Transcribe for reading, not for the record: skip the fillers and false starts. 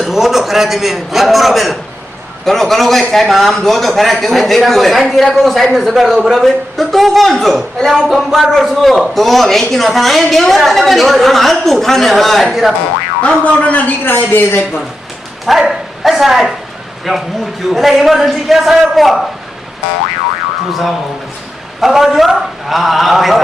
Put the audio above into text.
જો તો ખરા તમે ચેક કરો પેલા. કરો કરો કઈ સાહેબ, આમ જો તો ખરા કેવું થઈ શાંતિ રાખો, ગયું હે. શાંતિ રાખો, હું સાહેબને જગાડ દઉં, બરાબર? તો તું કોણ છો? એટલે હું કમ્પાઉન્ડર છું. તો વેચી નો થાય અહીંયા બેહો તને કોની આમ હાલતું થાને. શાંતિ રાખો. કમ્પાઉન્ડર ના દીકરા અહીંયા બે જાય પણ. સાહેબ, એ સાહેબ. હું થયું? એટલે ઇમરજન્સી કેસ આવ્યો કો. તું જાઓ હવે. હબાવજો. હા. ભાઈ.